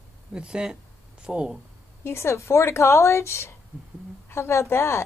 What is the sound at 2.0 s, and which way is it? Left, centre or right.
A woman's voice, left.